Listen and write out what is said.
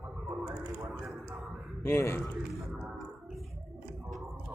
นี่